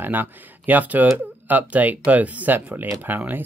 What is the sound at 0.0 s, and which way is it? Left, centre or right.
Speech, right.